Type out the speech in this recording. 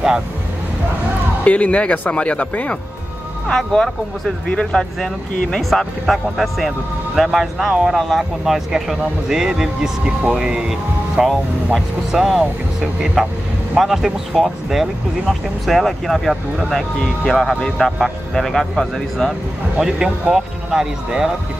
Ele nega essa Maria da Penha? Agora, como vocês viram, ele está dizendo que nem sabe o que está acontecendo, né? Mas na hora lá, quando nós questionamos ele, ele disse que foi só uma discussão, que não sei o que e tal. Mas nós temos fotos dela, inclusive nós temos ela aqui na viatura, né? Que ela veio da parte do delegado fazer o exame, onde tem um corte no nariz dela, que